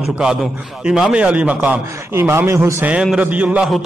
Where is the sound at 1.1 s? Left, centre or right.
Centre.